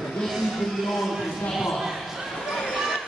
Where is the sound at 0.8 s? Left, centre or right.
Centre.